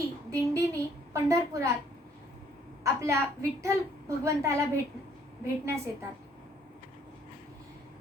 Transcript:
दिंडीनी पंढरपुरात आपल्या विठ्ठल भगवंताला भेटण्यास येतात.